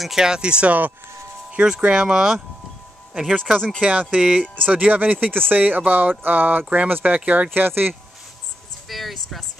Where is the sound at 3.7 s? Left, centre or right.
Right.